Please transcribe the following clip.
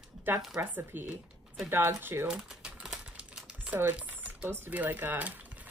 Duck recipe. It's a dog chew. So it's supposed to be like a